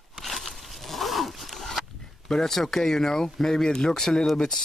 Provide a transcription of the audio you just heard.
But that's okay, you know. Maybe it looks a little bit